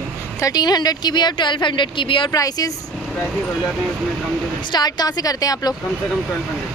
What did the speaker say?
1300 की भी है और 1200 की भी है। और प्राइसेस? प्राइसेस हो जाते हैं इसमें कम के। स्टार्ट कहाँ से करते हैं आप लोग? कम से कम 1200।